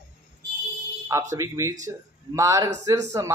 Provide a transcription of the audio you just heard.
आप सभी के बीच मार्गशीर्ष।